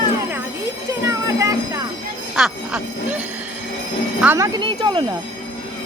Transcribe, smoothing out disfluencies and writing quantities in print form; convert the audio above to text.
না, দিচ্ছে না আমার ব্যাগটা। আমাকে নিয়ে চলো না।